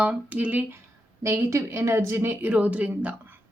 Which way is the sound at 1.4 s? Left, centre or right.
Right.